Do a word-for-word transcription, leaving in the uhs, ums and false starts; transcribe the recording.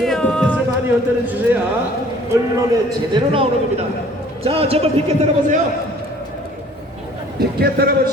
피켓을 많이 흔들어 주셔야 언론에 제대로 나오는 겁니다. 자, 전부 피켓 들어보세요. 피켓 들어보세요.